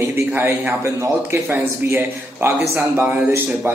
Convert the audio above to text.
नहीं दिखाए। यहाँ पे नॉर्थ के फैंस भी है, पाकिस्तान, बांग्लादेश, नेपाल।